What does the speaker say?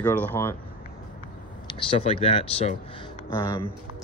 Go to the haunt, stuff like that. So.